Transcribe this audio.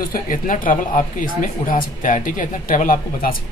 दोस्तों इतना ट्रैवल आपके इसमें उठा सकता है, ठीक है, इतना ट्रैवल आपको बता सकता है।